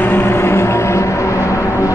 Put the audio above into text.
(no speech)